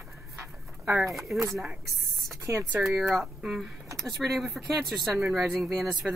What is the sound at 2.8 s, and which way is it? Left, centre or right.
Speech, centre.